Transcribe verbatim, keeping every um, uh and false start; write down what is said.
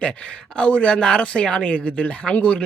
அவர் அந்த அரச யானை இருக்குதுல்ல, அங்கே ஒரு.